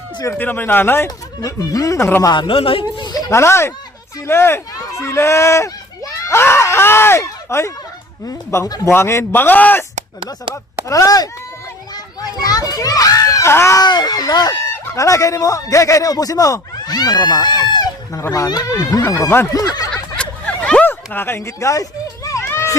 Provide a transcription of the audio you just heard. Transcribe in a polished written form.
Swerte naman ni nanay. Nang ramanon ay. Nanay! Sile! Sile! Ah! Ay! Ay! Buhangin. Bangos! Ala, sarap. Nanay! Ay! Ala! Nanay, kainin mo. Gay, kainin, ubusin mo. Nang ramano. Nang raman. Woo! Nakakaingit, guys.